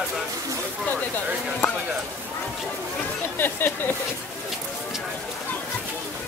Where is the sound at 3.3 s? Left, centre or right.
Left.